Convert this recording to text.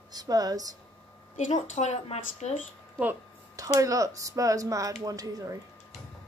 Spurs. It's not Tyler Mad Spurs. Well, Tyler Spurs Mad 123.